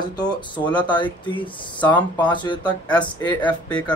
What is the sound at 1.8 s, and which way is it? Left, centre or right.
Speech, centre.